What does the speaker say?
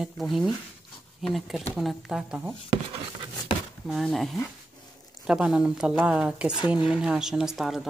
بوهيمي. هنا الكرتونه بتاعته اهو معانا اهي. طبعا أنا مطلعه كاسين منها عشان استعرضها.